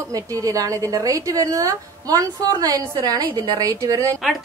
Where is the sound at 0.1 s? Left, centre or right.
Right.